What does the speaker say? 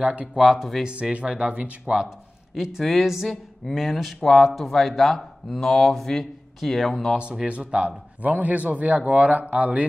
Já que 4 vezes 6 vai dar 24. E 13 menos 4 vai dar 9, que é o nosso resultado. Vamos resolver agora a letra.